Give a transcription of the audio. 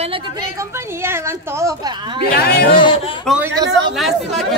Bueno, que tiene compañía, se van todos para. Mira, oiga, lástima que